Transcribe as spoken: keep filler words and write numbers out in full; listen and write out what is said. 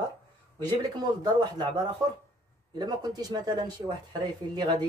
ويجيب لك مول الدار واحد العبار آخر. الا ما كنتيش مثلا شي واحد حريفي اللي غادي.